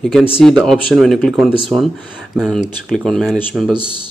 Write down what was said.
You can see the option when you click on this one and click on manage members.